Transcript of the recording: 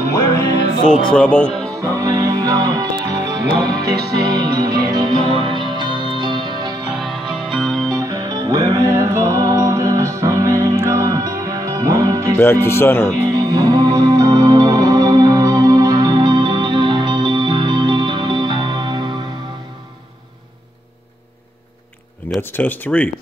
Full treble. Won't they sing anymore? Where have all the songmen gone? Won't they Back to center. And that's test three.